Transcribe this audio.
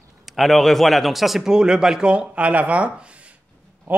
Alors voilà, donc ça c'est pour le balcon à l'avant.